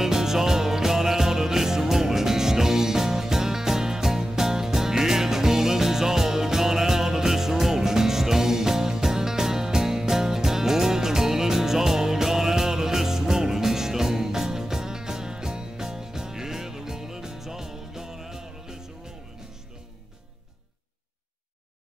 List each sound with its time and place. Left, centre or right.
0.0 s music: centre